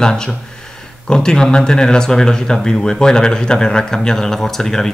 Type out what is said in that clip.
Lancio continua a mantenere la sua velocità v2, poi la velocità verrà cambiata dalla forza di gravità.